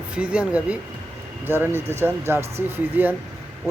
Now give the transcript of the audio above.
Friesian গাভি যারা নিতে চান, জার্সি ফিজিয়ান।